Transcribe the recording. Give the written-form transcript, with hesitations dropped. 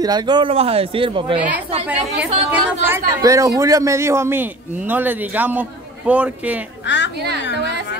Algo lo vas a decir, pero... Eso, pero ¿qué nos falta? Pero Julio me dijo a mí, no le digamos porque... Ah, mira, te voy a decir.